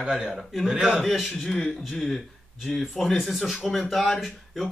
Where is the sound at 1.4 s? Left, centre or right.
Centre.